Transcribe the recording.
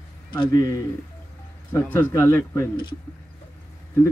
అది సక్సెస్ కాలేకపోయింది.